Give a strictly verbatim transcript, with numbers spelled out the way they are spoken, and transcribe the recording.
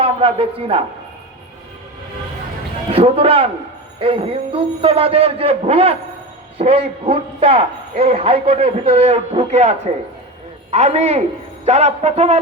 আমরা বেচি না। সুতরাং এই হিন্দুত্ববাদের যে ভূত, সেই ভূতটা এই হাইকোর্টের ভিতরে ঢুকে আছে। আমি যারা প্রথম।